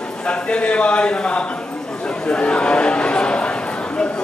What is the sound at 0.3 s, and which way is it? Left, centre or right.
A man's voice, left.